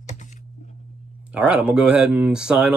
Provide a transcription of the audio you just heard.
All right, I'm gonna go ahead and sign